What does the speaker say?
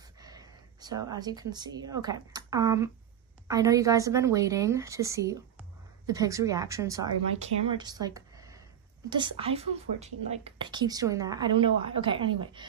So as you can see, okay. I know you guys have been waiting to see the pig's reaction. Sorry, my camera just like, this iPhone 14 like keeps doing that. I don't know why. Okay, anyway.